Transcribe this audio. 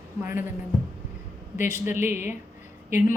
ಮರಣದಂಡನೆ. ದೇಶದಲ್ಲಿ ಹೆಣ್ಣು.